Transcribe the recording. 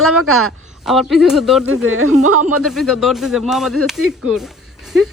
বাকা আমার পিছনে দৌড়তেছে, মোহাম্মদের পিছনে দৌড়তেছে, মোহাম্মদ চিকুর।